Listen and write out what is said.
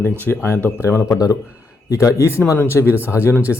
నటించి ఆయనతో ప్రేమలో పడ్డారు. ఇక ఈ సినిమా నుంచే వీరు సహజీవనం చేసే.